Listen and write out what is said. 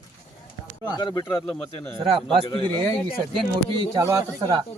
ಸರ್ಕಾರ ಬಿಟ್ರ ಅದ್ಲ ಮತ್ತೇನು? ಸರ, ಬಸ್ ರೀ, ಈ ಸದ್ಯ ಮೋಬಿ ಚಾಲೂ ಆತ್ರ ಸರ.